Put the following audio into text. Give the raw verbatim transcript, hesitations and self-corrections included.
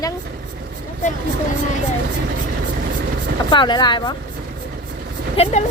ยัง เป็นกี่ตรงเลย กระเป๋าหลายๆบ่ เห็นแต่